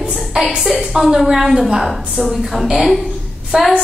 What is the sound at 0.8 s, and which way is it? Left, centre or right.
A woman's voice, centre.